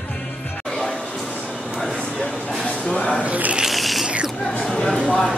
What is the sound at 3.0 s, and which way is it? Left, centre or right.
Shuffling cards, left.